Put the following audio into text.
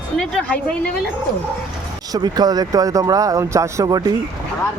উনি একটু হাইফাই লেভেলের তো। বিশ্ববিখ্যাত দেখতে পাচ্ছ তোমরা, এখন 400 কোটি।